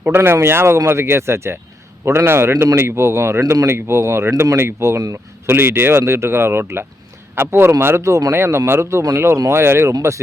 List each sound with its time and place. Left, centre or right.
0.2 s speech: right
4.9 s a man's voice: right
5.5 s speech: right